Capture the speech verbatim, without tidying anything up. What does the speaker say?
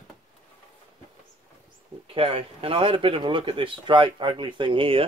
Okay, and I had a bit of a look at this straight ugly thing here.